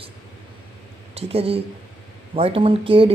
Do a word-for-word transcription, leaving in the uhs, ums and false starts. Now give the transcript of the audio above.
ठीक है जी। विटामिन के।